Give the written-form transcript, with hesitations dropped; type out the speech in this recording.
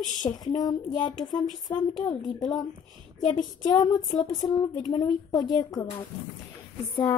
Všechno. Já doufám, že se vám to líbilo. Já bych chtěla moc Leposelu Vidmanovi poděkovat za